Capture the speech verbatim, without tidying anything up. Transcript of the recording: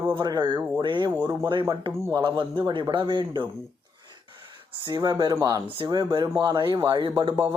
ஒரே ஒரு முறை மட்டும் வலம் வந்து வழிபட வேண்டும். சிவபெருமான் சிவபெருமானை வழிபடுபவர்.